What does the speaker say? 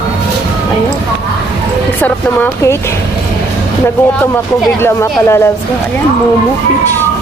Ayan. Ang sarap ng mga cake. Nagutom ako bigla, mga kalalabs ko. Ayan, Momo Peach.